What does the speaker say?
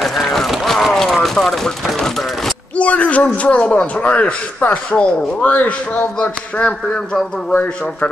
Oh, I thought it was Tuesday. Ladies and gentlemen, today's special race of the champions of the race of today.